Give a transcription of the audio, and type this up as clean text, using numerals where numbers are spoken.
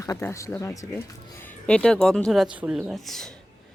দেখাতে আসলাম আজকে। এটা গন্ধরাজ ফুল গাছ।